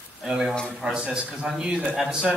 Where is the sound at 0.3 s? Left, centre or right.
Centre.